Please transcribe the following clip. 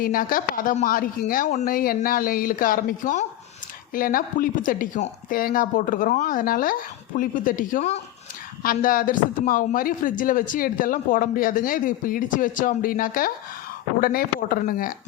அப்படின்னாக்கா பதம் மாறிக்குங்க. ஒன்று எண்ணெய் இழுக்க ஆரம்பிக்கும், இல்லைன்னா புளிப்பு தட்டிக்கும். தேங்காய் போட்டிருக்குறோம், அதனால் புளிப்பு தட்டிக்கும். அந்த அதிரசத்து மாவு மாதிரி ஃப்ரிட்ஜில் வச்சு எடுத்தெல்லாம் போட முடியாதுங்க. இது இப்போ இடித்து வச்சோம் அப்படின்னாக்கா உடனே போட்டுறணுங்க.